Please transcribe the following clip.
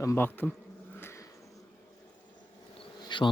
Ben baktım. Şu an.